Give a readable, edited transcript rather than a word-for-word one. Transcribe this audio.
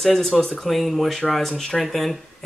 It says it's supposed to clean, moisturize, and strengthen.